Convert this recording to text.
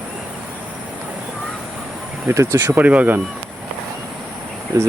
এটা হচ্ছে সুপারি বাগান। এই যে।